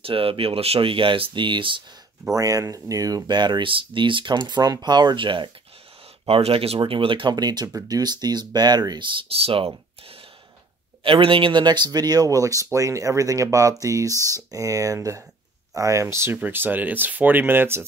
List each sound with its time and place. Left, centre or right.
0.1 s speech: right
2.3 s speech: right
3.3 s speech: right
6.8 s speech: right
11.1 s speech: right
16.3 s speech: right